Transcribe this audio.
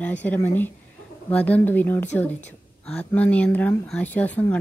പരാശരമുനി വതന്തുവിനോട് ചോദിച്ചു. ആത്മനിയന്ത്രണം ആശ്വാസം.